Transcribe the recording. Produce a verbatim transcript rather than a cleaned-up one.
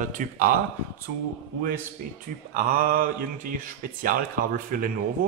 Typ A zu U S B Typ A irgendwie Spezialkabel für Lenovo.